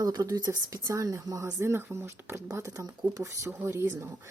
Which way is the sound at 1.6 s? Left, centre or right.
Right.